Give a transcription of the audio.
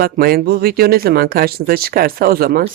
Bakmayın, bu video ne zaman karşınıza çıkarsa o zaman.